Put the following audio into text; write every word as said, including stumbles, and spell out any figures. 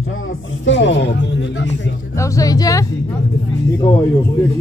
Czas, stop! Dobrze idzie? Mikołaj już biegnie.